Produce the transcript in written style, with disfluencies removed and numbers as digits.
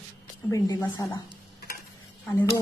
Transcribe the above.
भेंडी मसाला आणि.